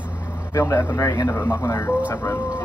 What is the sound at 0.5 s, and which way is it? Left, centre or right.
A man's voice, left.